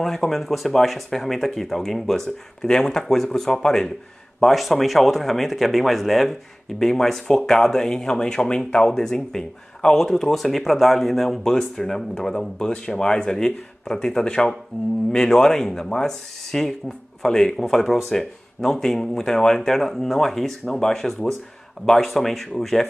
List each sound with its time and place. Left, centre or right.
0.0 s speech: centre